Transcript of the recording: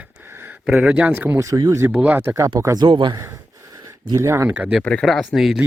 При Радянському Союзі була така показова ділянка, де прекрасний ліс.